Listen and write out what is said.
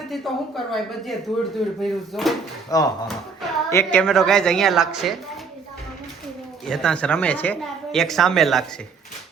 નથી તો શું કરવા, બધે ધૂળ ધૂળ ભર્યું છે, જો. ઓહો, એક કેમેરો ગાઈઝ અહીંયા લાગશે, હેતાંશ રમે છે, એક સામે લાગશે.